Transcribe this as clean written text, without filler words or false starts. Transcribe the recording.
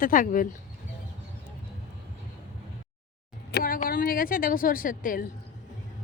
থাকবেন। কড়া গরম হয়ে গেছে, দেবো সর্ষের তেল।